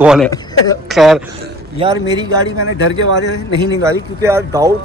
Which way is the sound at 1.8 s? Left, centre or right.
Centre.